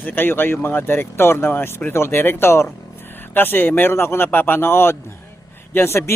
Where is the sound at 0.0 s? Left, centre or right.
Left.